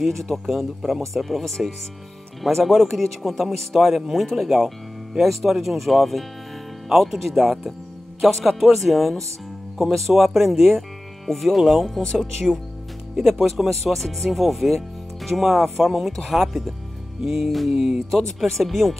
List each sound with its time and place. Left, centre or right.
0.0 s speech: centre
0.5 s speech: centre
13.6 s music: centre
13.9 s speech: centre
16.1 s speech: centre
16.3 s speech: centre
17.2 s music: centre
18.1 s speech: centre